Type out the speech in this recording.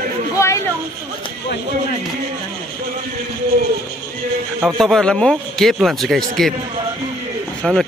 अब तपाईहरुलाई म केप लान्छु गाइस, केप सानो।